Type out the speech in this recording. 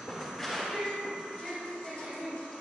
Here, here, here, here, here.